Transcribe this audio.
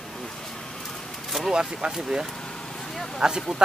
Perlu arsip-arsip ya. Arsip.